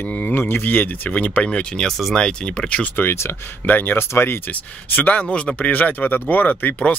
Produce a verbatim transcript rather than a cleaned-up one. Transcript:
Ну, не въедете, вы не поймете, не осознаете, не прочувствуете, да, не растворитесь. Сюда нужно приезжать в этот город и просто